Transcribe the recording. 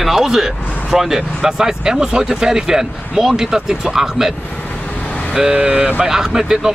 Nach Hause, Freunde. Das heißt, er muss heute fertig werden. Morgen geht das Ding zu Ahmed. Bei Ahmed wird noch